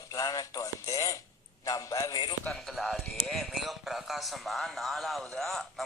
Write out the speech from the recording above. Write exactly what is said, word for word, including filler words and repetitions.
Planet வந்து நம்ம வெறும் கண்களாலேயே மிக பிரகாசமாக நாலாவதா.